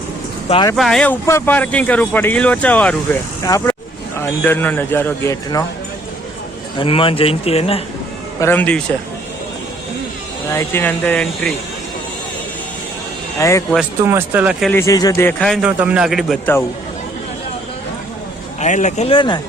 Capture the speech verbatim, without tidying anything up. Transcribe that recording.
પાર પણ અહીંયા ઉપર પાર્કિંગ કરવું પડે, એ લોચાવાળું છે. આપણે અંદરનો નજારો ગેટનો. હનુમાન જયંતિ એને પરમ દિવસે. અહીંથી અંદર એન્ટ્રી. આ એક વસ્તુ મસ્ત લખેલી છે, જો દેખાય ને તો હું તમને આગળ બતાવું. અહીંયા લખેલું હે ને.